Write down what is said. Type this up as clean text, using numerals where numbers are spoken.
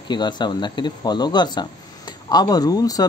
के गर्छ भन्दाखेरि फलो गर्छ। अब रुल्सहरू।